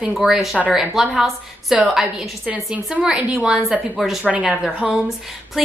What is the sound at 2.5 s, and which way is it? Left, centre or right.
A woman's voice, right.